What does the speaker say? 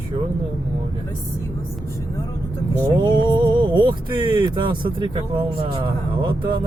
Черное море. Красиво, слушай, народу так Ух ты, там смотри, как волна. Вот она.